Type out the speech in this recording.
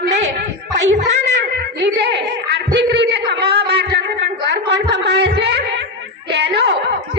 અમે પૈસાના લીધે આર્થિક રીતે કમાવા બહાર જશે, પણ ઘર કોણ સંભાળે છે? બહેનો.